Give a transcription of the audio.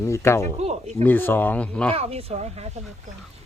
มีเก้า สักครู่อีกสักครู่ มีสองเนาะ เก้ามีสองหาสมุดก่อน